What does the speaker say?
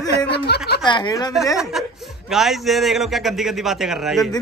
पैसे ना मिले। गाइस, ये देख लो क्या गंदी गंदी बातें कर रहा है ये।